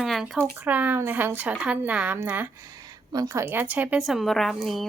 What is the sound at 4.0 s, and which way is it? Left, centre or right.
Speech, centre.